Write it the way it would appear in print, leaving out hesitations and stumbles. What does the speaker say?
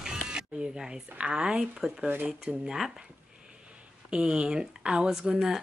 You guys, I put Birdie to nap and I was gonna